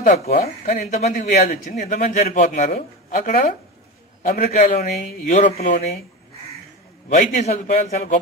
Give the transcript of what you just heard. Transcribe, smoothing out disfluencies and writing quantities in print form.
తక్కువ, కానీ ఇంతమందికి వ్యాధి వచ్చింది, ఇంతమంది చనిపోతున్నారు. అక్కడ అమెరికాలోని, యూరోప్లోని వైద్య సదుపాయాలు చాలా గొప్ప.